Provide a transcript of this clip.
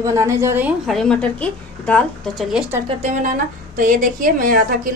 बनाने जा रही हूँ हरे मटर की दाल। तो चलिए स्टार्ट करते हैं बनाना। तो ये देखिए मैं आधा किलो।